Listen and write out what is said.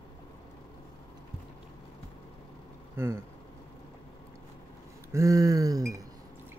うん。うーん。